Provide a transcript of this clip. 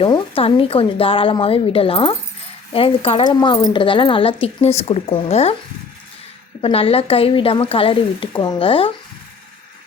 தண்ணி கொஞ்சம் தாராளமாகவே விடலாம். ஏன்னா இது கடலை மாவுன்றதால நல்லா திக்னஸ் கொடுக்குங்க. இப்போ நல்லா கைவிடாமல் கலரி விட்டுக்கோங்க.